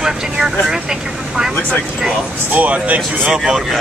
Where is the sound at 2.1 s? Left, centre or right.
Right.